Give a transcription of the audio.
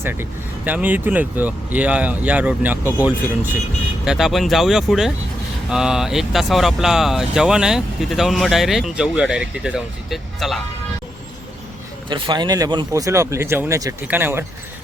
साठी. ते आम्ही इथूनच येतो या या रोडने अख्खं गोल फिरूनशी. तर आता आपण जाऊया पुढे. एक तासावर आपला जेवण आहे, तिथे जाऊन मग डायरेक्ट जाऊया, डायरेक्ट तिथे जाऊन तिथे. चला तर फायनली आपण पोचलो आपले जेवणाच्या ठिकाणावर.